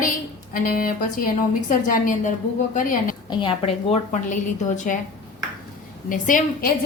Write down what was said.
અને પછી એનો મિક્સર જારની અંદર ભૂકો કરી અને અહીંયા આપણે ગોળ પણ લઈ લીધો છે ને સેમ એ જ.